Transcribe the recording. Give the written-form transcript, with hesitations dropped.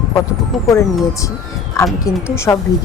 কতটুকু করে নিয়েছি আমি কিন্তু সব ভিডিও।